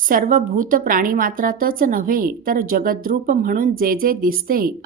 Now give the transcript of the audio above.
सर्व भूत प्राणीमात्रातच नव्हे तर जगद्रूप म्हणून जे जे दिसते.